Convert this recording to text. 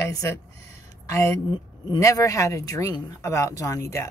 That I never had a dream about Johnny Depp.